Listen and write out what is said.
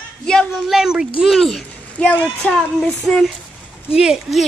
Yellow Lamborghini, yellow top missing. Yeah.